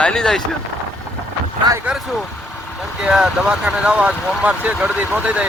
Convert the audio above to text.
હાલી જાય છે. ટ્રાય કરશું, કેમ કે દવાખાને જવા આજ સોમવાર છે, ગળદી ન થઈ જાય.